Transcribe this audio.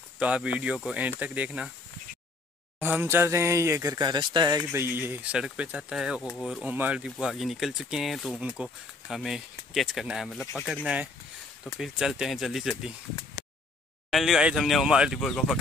तो आप वीडियो को एंड तक देखना। हम चल रहे हैं, ये घर का रास्ता है कि भाई ये सड़क पे जाता है और ओमार दीपू आगे निकल चुके हैं, तो उनको हमें कैच करना है, मतलब पकड़ना है। तो फिर चलते हैं जल्दी जल्दी। फाइनली गाइस हमने ओमार दीपू को पकड़।